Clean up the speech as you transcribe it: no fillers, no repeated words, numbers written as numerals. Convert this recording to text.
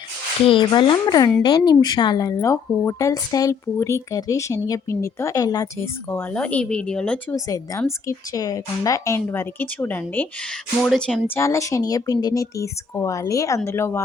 కేవలం 2 నిమిషాలలో hotel style puri curry శనగపిండితో ఎలా చేసుకోవాలో ఈ వీడియోలో చూసేద్దాం. స్కిప్ చేయకుండా ఎండ్ వరకు చూడండి. 3 చెంచాల శనగపిండిని తీసుకోవాలి. అందులో.